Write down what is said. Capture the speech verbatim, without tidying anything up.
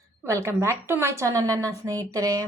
Welcome back to my channel ನನ್ನ ಸ್ನೇಹಿತರೆ.